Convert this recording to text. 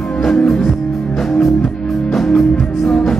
(no speech)